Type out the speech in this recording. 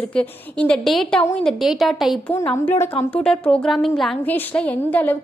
இருக்குது, இந்த டேட்டாவும் இந்த டேட்டா டைப்பும் நம்மளோட கம்ப்யூட்டர் ப்ரோக்ராமிங் லாங்குவேஜில் எந்த அளவுக்கு.